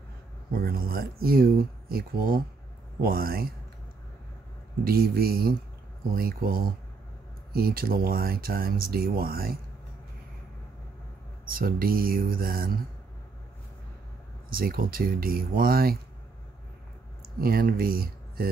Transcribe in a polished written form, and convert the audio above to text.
We're going to let u equal y, dv will equal e to the y times dy. So du then is equal to dy, and v